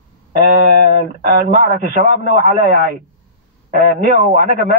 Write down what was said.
Maaragtay, Shabaabna waxaa leeyahay, niyahow, annaga meel.